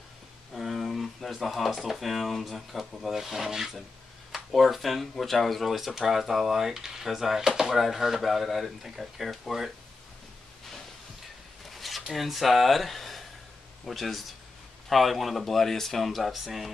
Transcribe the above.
There's the Hostel films and a couple of other films, and Orphan, which I was really surprised I liked, because what I'd heard about it, I didn't think I'd care for it. Inside, which is probably one of the bloodiest films I've seen.